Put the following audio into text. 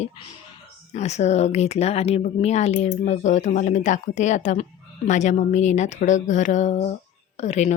असं घेतलं आणि मग मी आले. मग तुम्हाला मी दाखवते आता माझ्या मम्मीने ना थोडं घर.